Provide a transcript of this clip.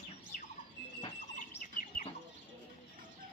(no speech)